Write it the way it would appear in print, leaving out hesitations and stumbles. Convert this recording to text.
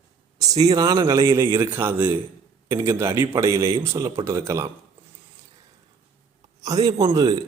சீரான நிலையிலே இருக்காது என்கின்ற அடிப்படையிலேயும் சொல்லப்பட்டிருக்கலாம். அதே போன்று.